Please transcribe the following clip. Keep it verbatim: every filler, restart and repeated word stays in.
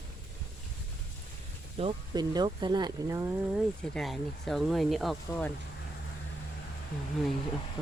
ดกเป็นดกขนาดพี่น้องเอ้ยเสียดายนี่สองหน่วยนี้ออกก่อน สองหน่วยนี้ออกก่อน.